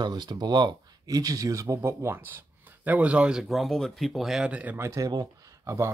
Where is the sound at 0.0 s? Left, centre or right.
Right; by 4.5 s centre.